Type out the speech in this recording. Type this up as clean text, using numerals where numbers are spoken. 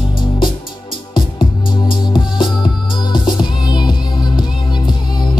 Oh, staying in the play pretend.